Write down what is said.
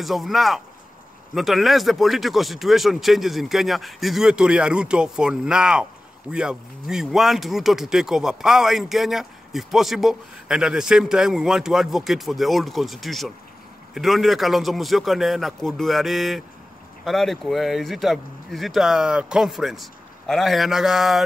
As of now, not unless the political situation changes in Kenya, ithuĩ tũrĩ a Ruto for now. We want Ruto to take over power in Kenya, if possible, and at the same time we want to advocate for the old constitution. Ndĩronire Kalonzo Musyoka na kũndũ arĩ ararĩ kũ, is it a conference araheanaga.